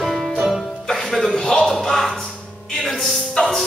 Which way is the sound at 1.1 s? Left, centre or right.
Centre.